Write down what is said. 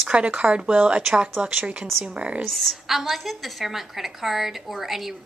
Credit card will attract luxury consumers? I think the Fairmont credit card or any